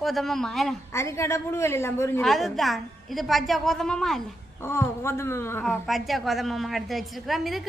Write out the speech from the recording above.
கோதமமா என்ன? அதுக்கடை புழுவல் எல்லாம் பொரிஞ்சு. அதுதான். இது பச்சை கோதமமா இல்லை? ஓ, கோதுமைமா. பச்சை கோதமமா எடுத்து வச்சிருக்கிறோம். இதுக்கு.